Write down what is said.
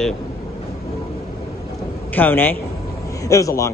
Kone. It was a long